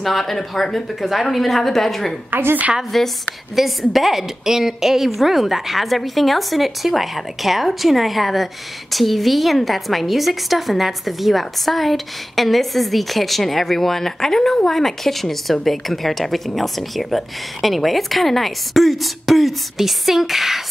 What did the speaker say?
Not an apartment because I don't even have a bedroom. I just have this bed in a room that has everything else in it too. I have a couch and I have a TV, and that's my music stuff, and that's the view outside. And this is the kitchen, everyone. I don't know why my kitchen is so big compared to everything else in here, but anyway, it's kind of nice. Beats, beats. The sink.